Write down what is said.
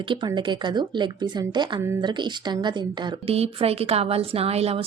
పండగే కాదు, leg piece అంటే అందరికి ఇష్టంగా తింటారు. డీప్ ఫ్రైకి కావాల్సిన ఆయిల్.